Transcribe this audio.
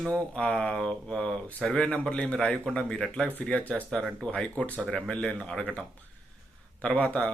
Survey నెంబర్లు ఏమి రాయకుండా మీరు ఎట్లా ఫిర్యాదు చేస్తారంటూ హైకోర్టు సదరు ఎమ్మెల్యేలను అడగటం, తర్వాత.